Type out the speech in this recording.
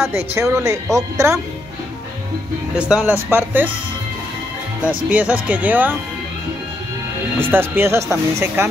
De Chevrolet Optra. Están las partes, las piezas que lleva. Estas piezas también se cambian.